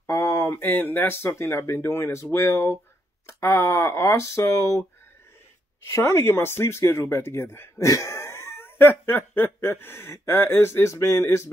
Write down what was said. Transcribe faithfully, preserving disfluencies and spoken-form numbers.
Um, and that's something I've been doing as well. Uh, also trying to get my sleep schedule back together. uh, it's, it's been, it's